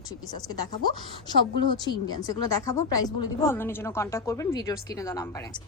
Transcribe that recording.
Three piece আজকে দেখাবো, সবগুলো হচ্ছে ইন্ডিয়ান। সেগুলো দেখাবো, প্রাইস বলে দিব। অনলাইনের জন্য কন্ট্যাক্ট করবেন ভিডিওর স্ক্রিনে দেওয়া নাম্বারে।